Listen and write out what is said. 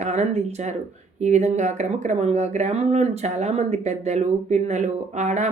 ఆనందించారు. ఈ విధంగా క్రమక్రమంగా గ్రామంలోని చాలామంది పెద్దలు, పిన్నలు, ఆడ.